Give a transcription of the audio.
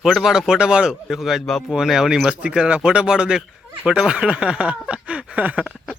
Photo પાડો, photo પાડો. દેખો ગાઈસ, બાપુ અને અવની મસ્તી કરે. ફોટો પાડો, દેખ, ફોટો પાડો.